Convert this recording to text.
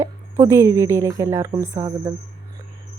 പുതിയൊരു വീഡിയോയിലേക്ക് എല്ലാവർക്കും സ്വാഗതം.